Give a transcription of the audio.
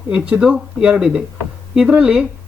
ಎಚ್ದು ಎರಡಿದೆ. ಇದರಲ್ಲಿ.